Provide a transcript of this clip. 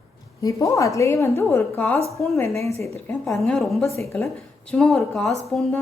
இப்போது அதுலேயே வந்து ஒரு 1/4 ஸ்பூன் வெந்தயம் சேர்த்துருக்கேன். பாருங்கள், ரொம்ப சேர்க்கலை, சும்மா ஒரு 1/4 ஸ்பூன் தான்.